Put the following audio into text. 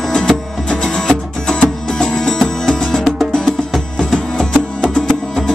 (no speech)